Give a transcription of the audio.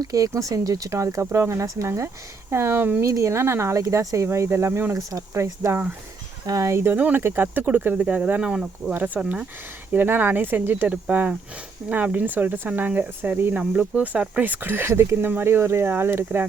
கேக்கும் செஞ்சு வச்சுட்டோம். அதுக்கப்புறம் அவங்க என்ன சொன்னாங்க, மீதியெல்லாம் நான் நாளைக்கு தான் செய்வேன், இதெல்லாமே உனக்கு சர்ப்ரைஸ் தான், இது வந்து உனக்கு கற்றுக் கொடுக்கறதுக்காக தான் நான் உனக்கு வர சொன்னேன், இல்லைன்னா நானே செஞ்சுட்டு இருப்பேன் அப்படின்னு சொல்லிட்டு சொன்னாங்க. சரி, நம்மளுக்கும் சர்ப்ரைஸ் கொடுக்கறதுக்கு இந்த மாதிரி ஒரு ஆள் இருக்கிறாங்க.